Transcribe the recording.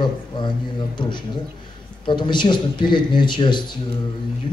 А не отброшен, да? Потом, естественно, передняя часть.